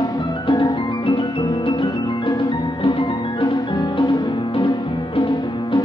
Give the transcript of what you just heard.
(no speech)